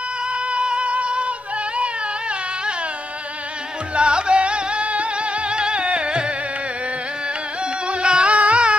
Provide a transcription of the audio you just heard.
बुलावे। बुलावे।